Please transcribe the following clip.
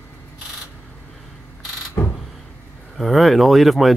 All right, and all 8 of my